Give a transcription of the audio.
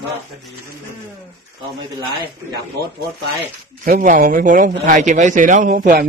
ก็ไม่เป็นไร อยากโพสต์โพสต์ไป เฮ้ยว่าผมไม่โพสต์แล้วถ่ายเก็บไว้เฉยเนาะเผื่อ